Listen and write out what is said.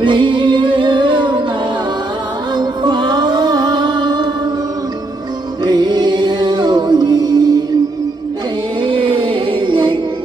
了難返，了然。